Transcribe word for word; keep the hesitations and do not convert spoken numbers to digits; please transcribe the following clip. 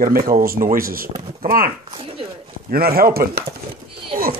Gotta make all those noises. Come on. You do it. You're not helping.